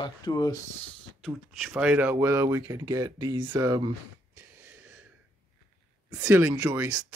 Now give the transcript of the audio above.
Back to us to find out whether we can get these ceiling joists.